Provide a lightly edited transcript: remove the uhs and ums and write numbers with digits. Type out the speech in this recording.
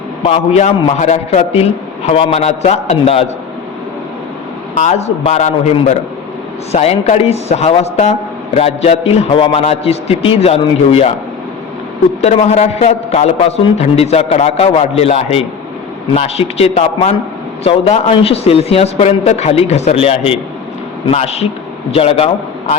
पाहूया महाराष्ट्रातील हवामानाचा अंदाज. आज 12 नोव्हेंबर सायंकाळी 6 वाजता राज्यातील हवामानाची स्थिती जाणून घेऊया. उत्तर महाराष्ट्रात कालपासून थंडीचा कडाका वाढलेला आहे. नाशिकचे तापमान 14 अंश सेल्सिअसपर्यंत खाली घसरले आहे. नाशिक, जळगाव.